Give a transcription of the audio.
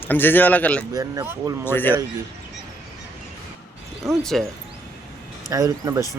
આમ જે જે વાલા કર લે. બેનને ફૂલ મોજ આવી ગઈ. શું છે આવી રીતના બસ.